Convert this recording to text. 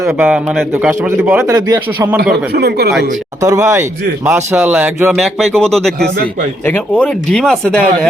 বা মানে কাস্টমার যদি বলে তাহলে 200 সম্মান করবেন। সম্মান করে দেবো। আচ্ছা। তোর ভাই জি। মাশাআল্লাহ, এক জোড়া ম্যাকপাই কবুতর দেখতেছি। হ্যাঁ, ম্যাকপাই। এখানে ওরে ডিম আছে দেখা যায়।